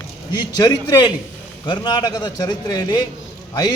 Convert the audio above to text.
ಈ ಚರಿತ್ರೆಯಲ್ಲಿ, ಕರ್ನಾಟಕದ ಚರಿತ್ರೆಯಲ್ಲಿ.